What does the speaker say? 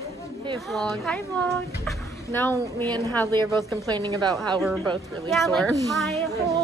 Hey vlog. Hi vlog. Now me and Hadley are both complaining about how we're both really sore. Like my whole